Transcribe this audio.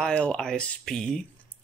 ISP.